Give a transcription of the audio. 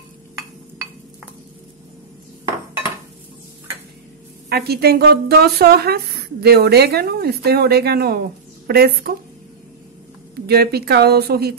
Aquí tengo dos hojas de orégano, este es orégano fresco. Yo he picado dos hojitas.